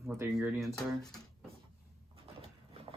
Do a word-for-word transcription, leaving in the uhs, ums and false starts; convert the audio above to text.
What the ingredients are.